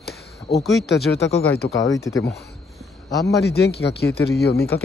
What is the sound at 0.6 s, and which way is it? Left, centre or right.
Speech, centre.